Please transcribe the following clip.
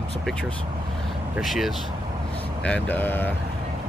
Some pictures. There she is. And